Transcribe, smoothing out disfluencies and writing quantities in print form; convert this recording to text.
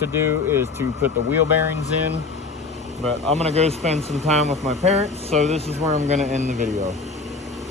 To do is to put the wheel bearings in, but I'm gonna go spend some time with my parents, so this is where I'm gonna end the video.